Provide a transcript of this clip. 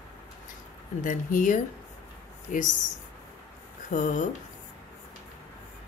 And then here is curve.